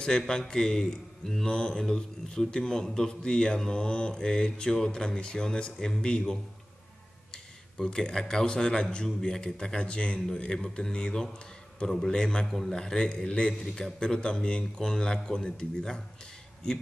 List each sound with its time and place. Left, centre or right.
0.3 s a man's voice: centre
7.8 s a man's voice: centre
11.9 s a man's voice: centre
12.2 s a man's voice: centre
12.4 s a man's voice: centre